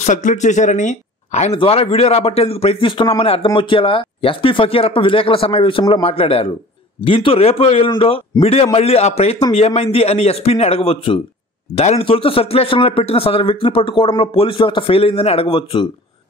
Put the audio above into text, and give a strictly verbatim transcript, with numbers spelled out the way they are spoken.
Circulate చేశారని, ఆయన ద్వారా వీడియో రాబట్టేందుకు ప్రయత్నిస్తున్నామని అర్థం వచ్చేలా ఎస్పీ ఫకీరప్ప విలేకరుల సమావేశంలో మాట్లాడారు. దీంతో రేపో ఎల్లుండో మీడియా మళ్లీ ఆ ప్రయత్నం ఏమైంది అని ఎస్పీని అడగవచ్చు. దానిని తొలుత సర్క్యులేషన్లో పెట్టిన సదరు వ్యక్తిని పట్టుకోవడంలో పోలీసు వ్యవస్థ ఫెయిల్ అయిందని అడగవచ్చు.